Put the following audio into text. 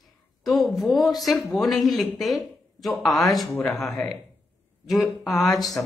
तो वो सिर्फ वो नहीं लिखते जो आज हो रहा है, जो आज सब।